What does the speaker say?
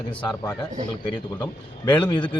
சார்பாக உங்களுக்கு தெரிவித்துக் கொள்கிறோம். மேலும் இதுக்கு.